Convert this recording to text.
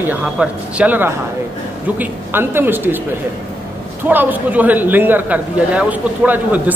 यहाँ पर चल रहा है जो कि अंतिम स्टेज पे है, थोड़ा उसको जो है लिंगर कर दिया जाए, उसको थोड़ा जो है।